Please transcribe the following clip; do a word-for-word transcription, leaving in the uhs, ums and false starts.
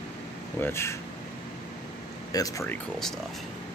which it's pretty cool stuff.